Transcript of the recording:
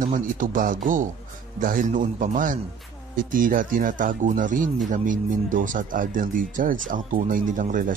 Naman ito bago dahil noon pa man ay tila tinatago na rin nila Maine Mendoza at Alden Richards ang tunay nilang relasyon.